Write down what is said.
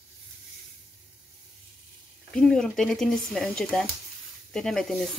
Bilmiyorum, denediniz mi önceden? Denemediniz.